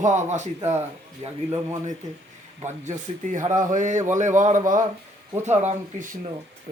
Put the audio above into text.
ভাব আসি তার জাগিল মনেতে। বাহ্য স্মৃতি হারা হয়ে বলে বারবার, কোথা রামকৃষ্ণ।